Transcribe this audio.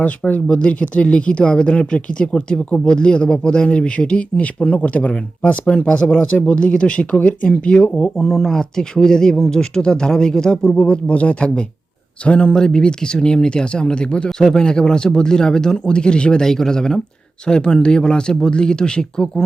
পারস্পরিক বদলির ক্ষেত্রে লিখিত আবেদনের প্রেক্ষিতে কর্তৃপক্ষ বদলি অথবা পদায়নের বিষয়টি নিষ্পন্ন করতে পারবেন। 5.5-এ বলা আছে, বদলিকৃত শিক্ষকের এমপিও ও অন্যান্য আর্থিক সুবিধাদি এবং জ্যেষ্ঠতার ধারাবাহিকতা পূর্ববৎ বজায় থাকবে। 6 নম্বরে বিবিধ কিছু নিয়ম নীতি আছে, আমরা দেখব। 6.1-এ বলা আছে, বদলির আবেদন অধিকার হিসেবে দায়ী করা যাবে না। 6.2-এ বলা আছে, বদলিকৃত শিক্ষক কোনো